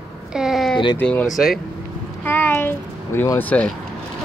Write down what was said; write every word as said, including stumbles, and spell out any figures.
Uh, Anything you want to say? Hi. What do you want to say?